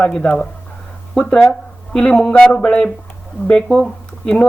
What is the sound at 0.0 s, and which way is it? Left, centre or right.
Speech, centre.